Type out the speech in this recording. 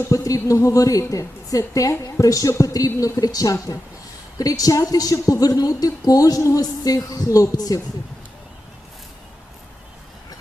Потрібно говорити, це те, про що потрібно кричати. Кричати, щоб повернути кожного з цих хлопців.